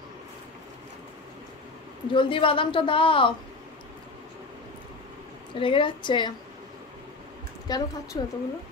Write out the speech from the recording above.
জলদি বাদামটা দাও, রেগে যাচ্ছে। কেন খাচ্ছ এতগুলো?